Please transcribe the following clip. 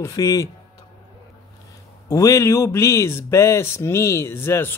في. Will you please pass me the.